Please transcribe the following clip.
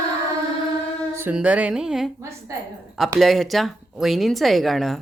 सुंदर आहे नाही हे? मस्त आहे. आपल्या ह्याच्या वहिनींचं आहे गाणं.